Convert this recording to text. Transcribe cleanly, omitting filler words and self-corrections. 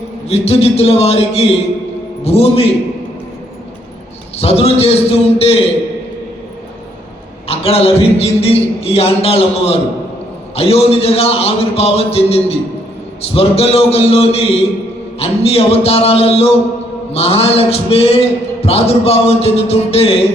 విష్ణుచిత్తుల వారికి భూమి సదును చేస్తూ ఉంటే అక్కడ లభించింది ఈ ఆండాళమ్మవారు. అయోనిజగా ఆవిర్భావం చెందింది. స్వర్గలోకంలోని అన్ని అవతారాలలో మహాలక్ష్మి ప్రాదుర్భావం చెందుతుంటే.